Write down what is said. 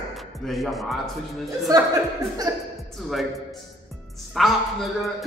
Man, you got my eye twitching and shit. It's like, stop, nigga.